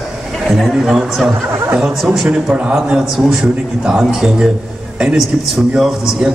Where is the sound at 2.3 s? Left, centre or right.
Centre.